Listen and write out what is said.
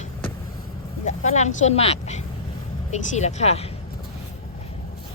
นี่แหละฝรั่งส่วนมาก เป็นสี่ละค่ะ